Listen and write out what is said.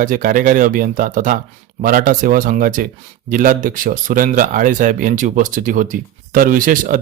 कार्यकारी अभियंता तथा मराठा सेवा संघाचे जिल्हाध्यक्ष सुरेंद्र आळेसाहेब यांची उपस्थिती होती. तर विशेष.